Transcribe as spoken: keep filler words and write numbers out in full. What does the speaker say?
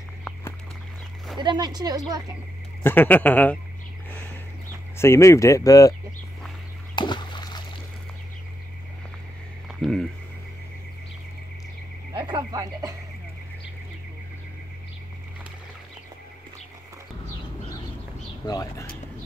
Did I mention it was working? So you moved it, but... Yes. Hmm. I can't find it. Right.